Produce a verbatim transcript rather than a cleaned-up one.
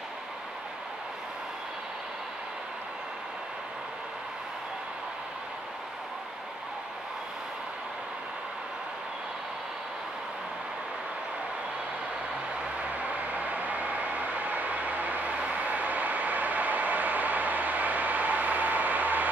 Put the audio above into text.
(no speech)